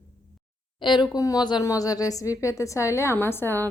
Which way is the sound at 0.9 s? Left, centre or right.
Left.